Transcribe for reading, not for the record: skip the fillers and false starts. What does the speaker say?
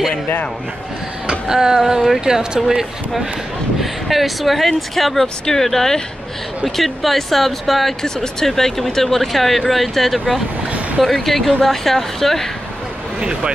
Went down. We're gonna have to wait for. Anyway, so we're heading to Camera Obscura now. We couldn't buy Sam's bag because it was too big and we didn't want to carry it around Edinburgh, but we're gonna go back after. You can just buy